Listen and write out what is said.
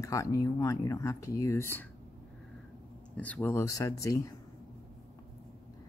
Cotton you want. You don't have to use this Willow Sudsy.